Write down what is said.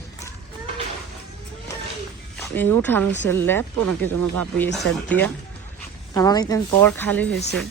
এই উঠানো হচ্ছে ল্যাপ, ওনাকে যেন ভাবি এই সাইড দিয়া, কারণ অনেকদিন পর খালি হয়েছে।